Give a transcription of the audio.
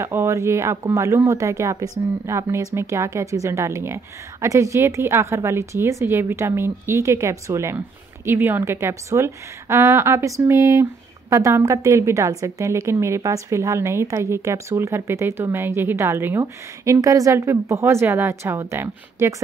और ये आपको मालूम होता है कि आपने इसमें क्या क्या चीज़ें डाली हैं। अच्छा, ये थी आखिर वाली चीज़, ये विटामिन ई के कैप्सूल हैं, इवियन के कैप्सूल। आप इसमें बादाम का तेल भी डाल सकते हैं, लेकिन मेरे पास फ़िलहाल नहीं था, ये कैप्सूल घर पे थे तो मैं यही डाल रही हूँ। इनका रिज़ल्ट भी बहुत ज़्यादा अच्छा होता है। ये अक्सर।